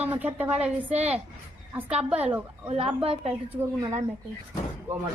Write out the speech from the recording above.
আমার খেতে ফাড়াই দিছে। আজকে আব্বা এলো, ওই আব্বা একটা কিছু করবো না, আমি একটা। আমার।